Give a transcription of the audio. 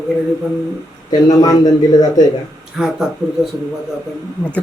वगैरे पण. त्यांना मानधन दिलं जात आहे का? हा, तात्पुरत्या स्वरूपात आपण. मग ते.